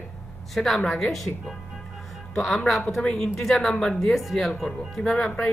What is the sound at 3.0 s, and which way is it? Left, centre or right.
Speech, centre.